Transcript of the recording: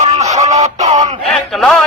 সনাতন। এক নয়।